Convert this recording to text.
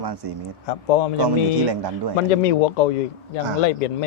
มาณ 4 เมตร ครับเพราะว่ามัน ก็ ยังมี มันอยู่ที่แรงดันด้วย มันจะมีหัวเก่าอยู่อีกยังไล่เปลี่ยนไม่